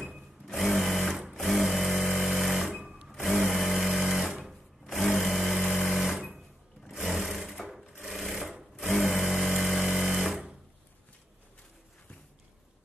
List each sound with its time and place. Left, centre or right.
0.5 s sewing machine: centre